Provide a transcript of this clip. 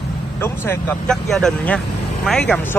Đúng xe cọp chất gia đình nha. Máy gầm số.